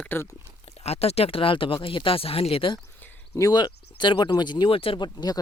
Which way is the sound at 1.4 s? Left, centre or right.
Left.